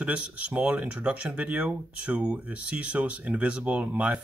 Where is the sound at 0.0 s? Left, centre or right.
Centre.